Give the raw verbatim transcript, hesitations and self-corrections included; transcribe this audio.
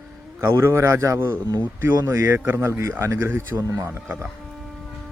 കൗരവ രാജാവ് നൂറ്റിയൊന്ന് ഏക്കർ നൽകി അനുഗ്രഹിച്ചുവെന്നുമാണ് കഥ.